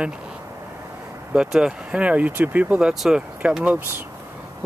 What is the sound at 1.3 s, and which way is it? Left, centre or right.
Speech, centre.